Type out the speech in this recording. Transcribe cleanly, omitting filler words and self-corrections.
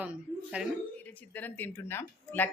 ఉంది, సరేనా? ఈరోజు ఇద్దరం తింటున్నాం.